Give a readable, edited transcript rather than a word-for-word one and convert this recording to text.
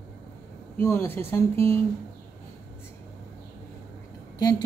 You wanna say something? Can't.